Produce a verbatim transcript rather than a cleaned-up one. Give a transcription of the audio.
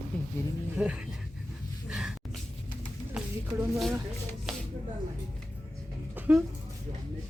इकडून बघा.